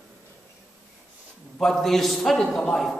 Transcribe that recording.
But they studied the life.